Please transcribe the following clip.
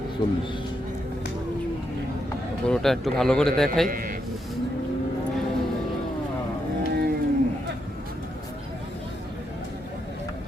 40। গরুটা একটু ভালো করে দেখাই।